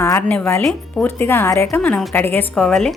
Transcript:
ఆరనివ్వాలి. పూర్తిగా ఆరాక మనం కడిగేసుకోవాలి.